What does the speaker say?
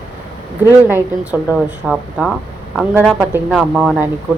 Grill நைட்டுன்னு சொல்கிற ஒரு shop தான். அங்கே தான் பார்த்திங்கன்னா அம்மாவை நான் இன்றைக்கி.